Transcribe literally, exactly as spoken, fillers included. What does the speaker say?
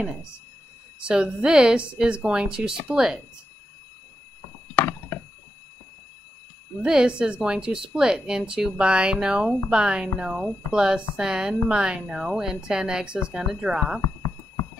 Minus. So this is going to split. This is going to split into bino, bino, plus n, mino, and ten x is going to drop.